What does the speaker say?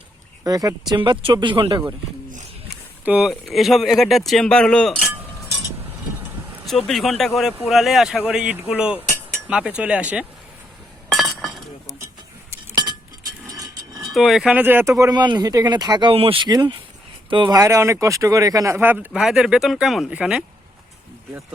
এখানে চেম্বার 24 ঘন্টা করে। তো এসব এখানটার চেম্বার হলো 24 ঘন্টা করে পোড়ালে আশা করি ইটগুলো মাপে চলে আসে। তো এখানে যে এত পরিমাণ হিট, এখানে থাকাও মুশকিল। তো ভাইরা অনেক কষ্ট করে এখানে। ভাইদের বেতন কেমন এখানে?